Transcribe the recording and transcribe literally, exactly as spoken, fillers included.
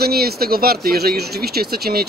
Nie jest tego warty. Jeżeli rzeczywiście chcecie mieć